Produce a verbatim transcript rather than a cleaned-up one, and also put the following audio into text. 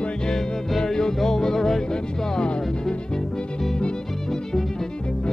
Swing in, and there you go with the right hand star.